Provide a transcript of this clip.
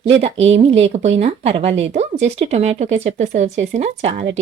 లేదా ఏమీ లేకపోయినా పర్వాలేదు. జస్ట్ టొమాటో కెచప్తో సర్వ్ చేసినా చాలా.